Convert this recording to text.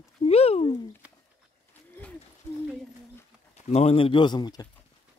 No, nervioso, muchacho.